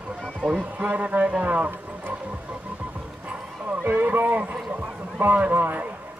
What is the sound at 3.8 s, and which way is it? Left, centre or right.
A man's voice, right.